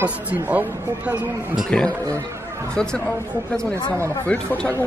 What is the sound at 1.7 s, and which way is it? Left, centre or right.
Speech, centre.